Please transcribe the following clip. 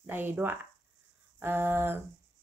Đầy đọa.